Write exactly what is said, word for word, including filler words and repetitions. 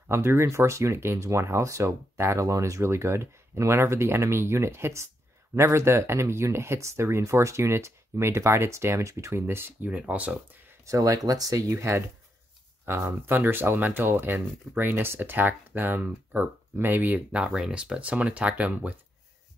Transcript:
Um, the reinforced unit gains one health, so that alone is really good. And whenever the enemy unit hits, whenever the enemy unit hits the reinforced unit, you may divide its damage between this unit also. So, like, let's say you had um, Thunderous Elemental and Rhaenys attacked them, or maybe not Rhaenys, but someone attacked them with